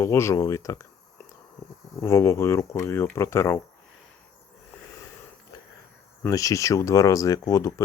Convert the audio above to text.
Зволожував і так вологою рукою його протирав. Вночі чув два рази, як воду.